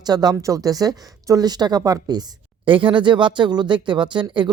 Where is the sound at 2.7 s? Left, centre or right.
Right.